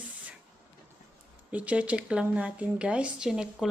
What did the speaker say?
I-check lang natin, guys. Chinek ko.